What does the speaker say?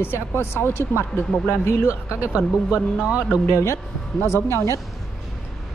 Sẽ có 6 chiếc mặt được mộc lam huy lựa, các cái phần bông vân nó đồng đều nhất, nó giống nhau nhất.